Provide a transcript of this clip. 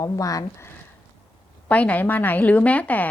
มหวาน ไปไหนมาไหนหรือแม้แต่